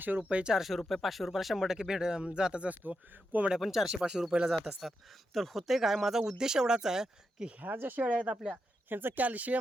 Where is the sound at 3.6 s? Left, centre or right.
Centre.